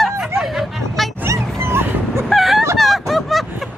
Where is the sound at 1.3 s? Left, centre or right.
Right.